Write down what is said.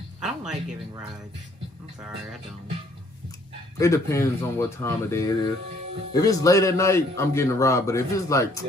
I don't like giving rides. I'm sorry, I don't. It depends on what time of day it is. If it's late at night, I'm getting a ride. But if it's like